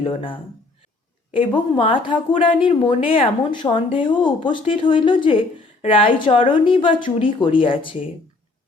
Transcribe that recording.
না। এবং মা ঠাকুরানীর মনে এমন সন্দেহ উপস্থিত হইল যে রায়চরণই বা চুরি করিয়াছে।